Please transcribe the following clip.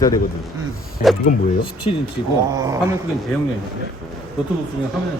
있어야 되거든. 이건 뭐예요? 17인치고 화면 크기는 대용량이거든요. 노트북 중에 화면.